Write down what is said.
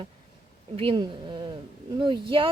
Він, ну, я.